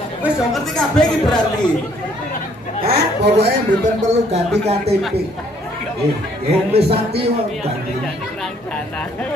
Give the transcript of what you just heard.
Wis do ngerti kabeh iki berarti. Heh? Pokoknya mboten perlu ganti KTP. Nggih, wis sakti kok ganti.